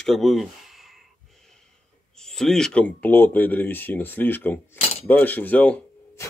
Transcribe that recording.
Как бы слишком плотная древесина, слишком. Дальше взял.